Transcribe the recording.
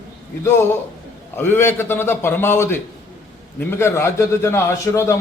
ಇದು ಅವಿವೇಕತನದ ಪರಮಾವಧಿ. ನಿಮಗೆ ರಾಜ್ಯದ ಜನ ಆಶೀರ್ವಾದ.